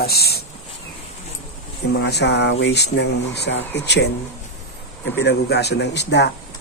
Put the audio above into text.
Yung mga sa waste ng sa kitchen, yung pinaghugasan ng isda.